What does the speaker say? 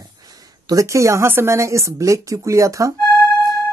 तो देखिए यहां से मैंने इस ब्लैक क्यूब को लिया था।